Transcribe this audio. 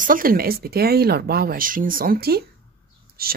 وصلت المقاس بتاعي ل 24 سنتي.